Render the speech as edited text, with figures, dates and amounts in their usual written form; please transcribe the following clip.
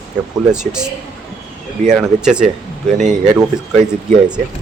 કે ફૂલે સીડ્સ બિયારણ વેચે છે તો એની હેડ ઓફિસ કઈ જગ્યાએ છે.